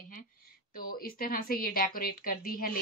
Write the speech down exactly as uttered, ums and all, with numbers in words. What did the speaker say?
हैं। तो इस तरह से ये डेकोरेट कर दी है।